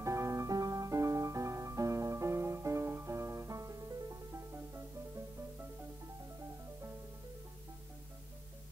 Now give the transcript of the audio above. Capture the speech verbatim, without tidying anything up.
(no speech)